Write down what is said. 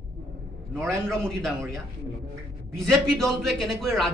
নৰেন্দ্ৰ মোদী ডাঙৰীয়া, বিজেপি দলটোৱে কেনেকৈ।